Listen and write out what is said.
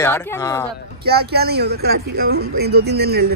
यार। हाँ। क्या क्या नहीं होता कराची का, हम कहीं 2-3 दिन रह।